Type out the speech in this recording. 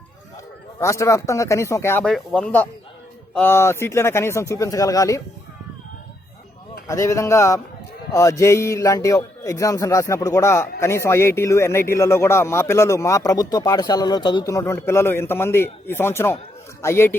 రాష్ట్ర వ్యాప్తంగా కనీసం ఒక 50-100 సీట్లైనా కనీసం చూపించగలగాలి. అదేవిధంగా జేఈ లాంటి ఎగ్జామ్స్ రాసినప్పుడు కూడా కనీసం ఐఐటీలు, ఎన్ఐటీలలో కూడా మా పిల్లలు, మా ప్రభుత్వ పాఠశాలలో చదువుతున్నటువంటి పిల్లలు ఇంతమంది ఈ సంవత్సరం ఐఐటి.